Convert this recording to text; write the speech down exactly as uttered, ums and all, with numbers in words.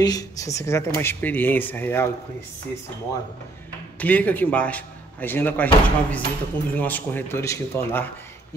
Se você quiser ter uma experiência real e conhecer esse imóvel, clica aqui embaixo, agenda com a gente uma visita com um dos nossos corretores Quinto Andar.